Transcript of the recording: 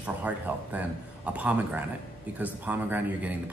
For heart health than a pomegranate, because the pomegranate, you're getting the